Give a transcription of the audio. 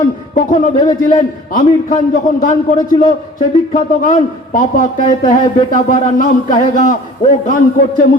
কখনো ভেবেছিলেন আমির খান যখন গান করেছিল সে বিখ্যাত গান পাপা কহতে হ্যায় বেটা বারা নাম কাহেগা, ও গান করছে।